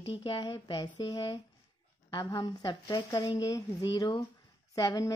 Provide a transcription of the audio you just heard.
क्या है? पैसे है। अब हम सब्ट्रैक्ट करेंगे 0 7 में।